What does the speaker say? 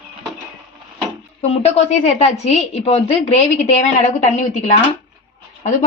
இப்போ முட்டைக்கோசையும் சேர்த்தாச்சு. இப்போ வந்து கிரேவிக்கு தேவையான அளவுக்கு தண்ணி ஊற்றிக்கலாம். அது.